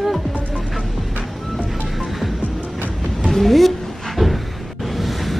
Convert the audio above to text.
Init.